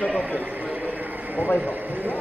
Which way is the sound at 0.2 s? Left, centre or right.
Right.